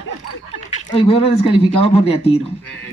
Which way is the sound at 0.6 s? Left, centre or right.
Centre.